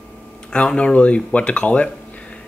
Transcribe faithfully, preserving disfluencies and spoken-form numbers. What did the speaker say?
I don't know really what to call it.